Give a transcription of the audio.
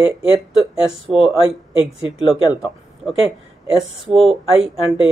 Earth SOI ఎగ్జిట్లోకి వెళ్తాం. Okay, SOI అంటే